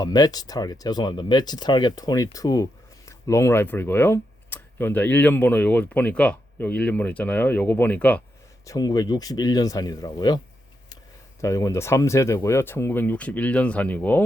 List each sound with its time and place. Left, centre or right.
0.0 s speech: centre